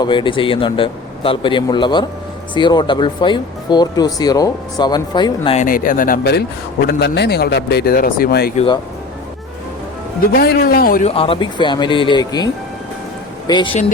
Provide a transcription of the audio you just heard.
Provide ചെയ്യുന്നുണ്ട്. താല്പര്യമുള്ളവർ 0554207598 എന്ന നമ്പറിൽ ഉടൻ തന്നെ നിങ്ങളുടെ അപ്ഡേറ്റ് ചെയ്ത റെസ്യൂം അയക്കുക. ദുബായിലുള്ള ഒരു അറബിക് ഫാമിലിയിലേക്ക് പേഷ്യൻ്റ്.